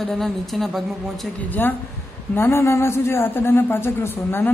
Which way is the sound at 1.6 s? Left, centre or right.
Left.